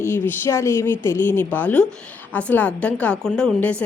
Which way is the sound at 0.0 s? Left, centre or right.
Centre.